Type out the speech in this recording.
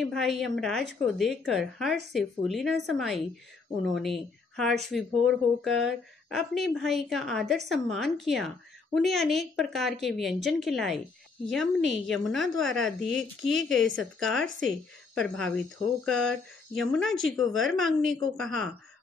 भाई यमराज को देखकर हर्ष से फूली न समाई। उन्होंने हर्ष विभोर होकर अपने भाई का आदर सम्मान किया, उन्हें अनेक प्रकार के व्यंजन खिलाए। यम ने यमुना द्वारा दिए किए गए सत्कार से प्रभावित होकर यमुना जी को वर मांगने को कहा।